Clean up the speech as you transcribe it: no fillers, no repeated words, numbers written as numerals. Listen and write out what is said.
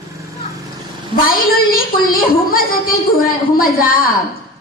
வைலுல்லி குல்லி ஹுமஸத்தில் ஹுமஸா.